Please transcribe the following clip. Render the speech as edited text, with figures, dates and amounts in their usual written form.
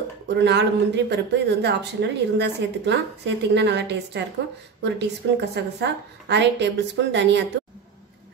ஒரு 4 முந்திரி பருப்பு, இது வந்து ஆப்ஷனல், இருந்தால் சேர்த்துக்கலாம், சேர்த்திங்கன்னா நல்லா டேஸ்ட்டாக இருக்கும். ஒரு டீஸ்பூன் கசகசா, அரை டேபிள் ஸ்பூன் தனியாத்தூள்.